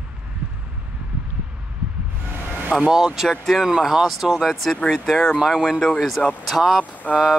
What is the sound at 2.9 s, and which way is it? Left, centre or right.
Speech, centre.